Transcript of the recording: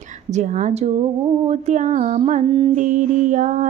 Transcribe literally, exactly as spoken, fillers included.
જ્યાં જોવું ત્યાં મંદિરિયા.